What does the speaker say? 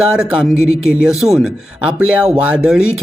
कामगिरी केली असून आपल्या वादळी.